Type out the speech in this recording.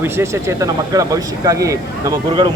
ವಿಶೇಷ ಚೇತನ ಮಕ್ಕಳ ಭವಿಷ್ಯಕ್ಕಾಗಿ ನಮ್ಮ ಗುರುಗಳು.